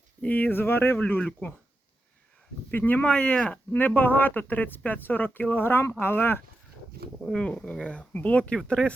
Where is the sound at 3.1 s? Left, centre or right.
Left.